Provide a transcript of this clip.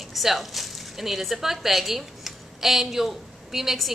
So, you'll need a Ziploc baggie, and you'll be mixing